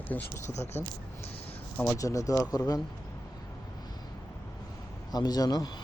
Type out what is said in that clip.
থাকেন, সুস্থ থাকেন, আমার জন্য দোয়া করবেন, আমি যেন।